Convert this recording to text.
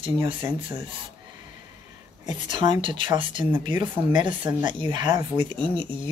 In your senses. It's time to trust in the beautiful medicine that you have within you.